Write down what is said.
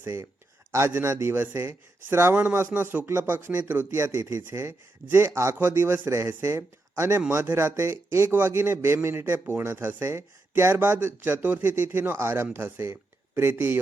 આજના દિવસે શ્રાવણ માસના શુક્લ પક્ષની તૃતીયા તિથિ છે, જે આખો દિવસ રહેશે અને મધરાતે 1:02 પૂર્ણ થશે. ત્યારબાદ ચતુર્થી તિથિનો આરંભ થશે. પ્રીતિ.